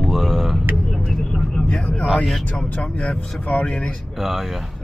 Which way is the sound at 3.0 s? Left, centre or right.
Left.